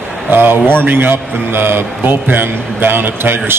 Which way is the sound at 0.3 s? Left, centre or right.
Right.